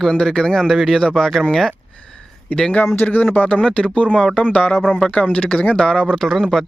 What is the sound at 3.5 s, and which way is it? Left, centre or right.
Speech, left.